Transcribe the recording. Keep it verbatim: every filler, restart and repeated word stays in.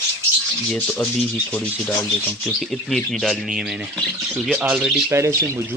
ये तो अभी ही थोड़ी सी डाल देता हूँ, क्योंकि इतनी इतनी डालनी है मैंने, क्योंकि ऑलरेडी पहले से मौजूद।